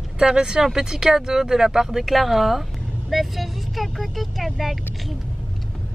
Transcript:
T'as reçu un petit cadeau de la part de Clara. Bah c'est juste à côté Canal.